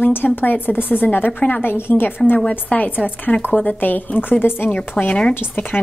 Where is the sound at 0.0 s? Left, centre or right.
Left.